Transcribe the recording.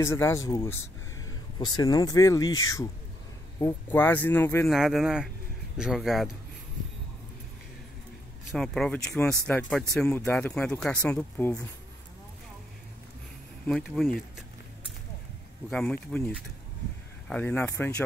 Das ruas. Você não vê lixo ou quase não vê nada jogado. Isso é uma prova de que uma cidade pode ser mudada com a educação do povo. Muito bonito. Lugar muito bonito. Ali na frente.